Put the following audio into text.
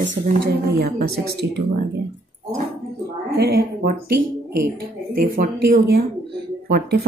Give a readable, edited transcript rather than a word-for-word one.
ऐसे बन जाएगा, ये आपका 62 आ गया। फिर है 48, तो ये 40 हो गया, 45।